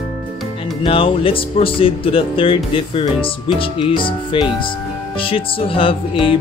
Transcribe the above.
And now, let's proceed to the third difference, which is face. Shih Tzu have a